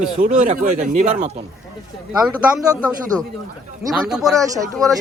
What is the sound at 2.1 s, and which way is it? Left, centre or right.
A man's voice, centre.